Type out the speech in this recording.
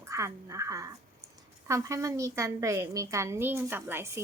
คัญนะคะ ทำให้มันมีการเบรก มีการนิ่งกับหลายสิ่ง